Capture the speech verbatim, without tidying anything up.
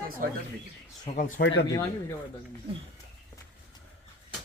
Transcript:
সকাল ছয়টার দিকে।